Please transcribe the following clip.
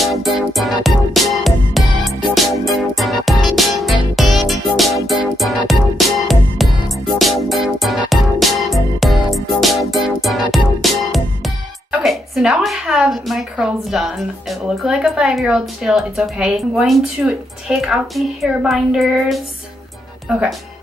Okay, so now I have my curls done. I look like a 5-year-old still. It's okay. I'm going to take out the hair binders. Okay.